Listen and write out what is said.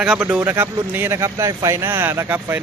นะครับมาดูนะครับรุ่นนี้นะครับได้ไฟหน้านะครับไฟ